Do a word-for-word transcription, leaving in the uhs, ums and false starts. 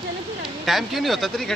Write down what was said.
Time क्यों नहीं होता तेरी?